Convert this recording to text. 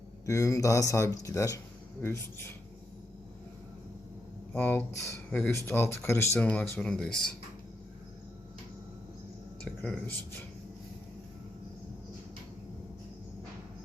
Düğüm daha sabit gider. Üst, alt ve üst altı karıştırmamak zorundayız. Tekrar üst.